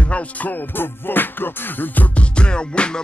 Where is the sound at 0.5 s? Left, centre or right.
Left.